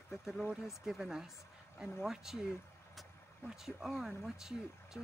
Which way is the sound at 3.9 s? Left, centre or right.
Centre.